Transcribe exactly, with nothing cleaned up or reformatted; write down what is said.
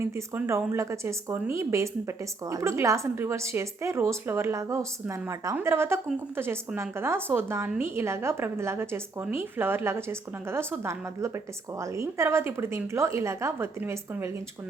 తీసుకొని రౌండ్ లాగా చేసుకొని బేస్ ని పెట్టేసుకోవాలి. ఇప్పుడు గ్లాస్ ని రివర్స్ చేస్తే రోజ్ ఫ్లవర్ లాగా వస్తుంది అనమాట. తర్వాత కుంకుమతో చేసుకున్నాం కదా, సో దాన్ని ఇలాగా ప్రమిద లాగా చేసుకొని ఫ్లవర్ లాగా చేసుకున్నాం కదా, సో దాని మధ్యలో పెట్టేసుకోవాలి. తర్వాత ఇప్పుడు దీంట్లో ఇలాగా ఒత్తిని వేసుకొని వెలిగించుకున్నాం.